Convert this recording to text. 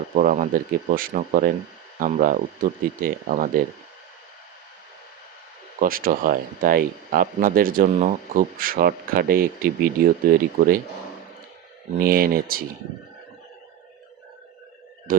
তারপর আমাদেরকে প্রশ্ন করেন, আমরা উত্তর দিতে আমাদের কষ্ট হয়। তাই আপনাদের জন্য খুব শর্টকাটে একটি ভিডিও তৈরি করে নিয়ে এনেছি।